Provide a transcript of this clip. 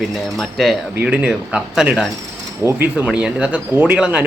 പിന്നെ മറ്റേ വീടിന് കർട്ടനിടാൻ, ഓഫീസ് പണിയാൻ, ഇതൊക്കെ കോടികളങ്ങ്.